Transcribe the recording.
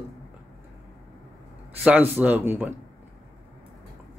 32公分。